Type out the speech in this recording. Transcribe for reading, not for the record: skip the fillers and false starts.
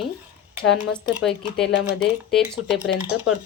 छान मस्तपैकी तेलामध्ये तेल सुटेपर्यंत परतून.